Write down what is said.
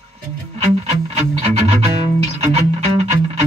(no speech)